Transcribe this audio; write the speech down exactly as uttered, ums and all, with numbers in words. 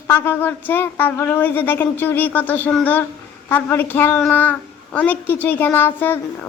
পাকা করছে। তারপরে ওই যে দেখেন চুড়ি কত সুন্দর, তারপরে খেলনা অনেক কিছু এখানে আছে।